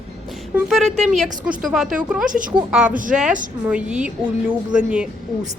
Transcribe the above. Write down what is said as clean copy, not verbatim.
Перед тим, як скуштувати окрошечку, а вже ж мої улюблені.